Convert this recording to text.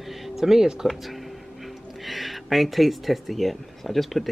To me, it's cooked. I ain't taste tested yet, so I just put the